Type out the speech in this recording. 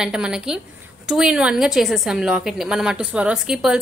అంటే మనకి 2 in 1గా చేసేసాం లాకెట్ని. మనం అటు స్వరోస్కి పర్ల్స్.